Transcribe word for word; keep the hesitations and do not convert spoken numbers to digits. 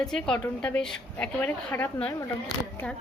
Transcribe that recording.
কটনটা বেশ একেবারে খারাপ নয়, মোটামুটি ঠিকঠাক।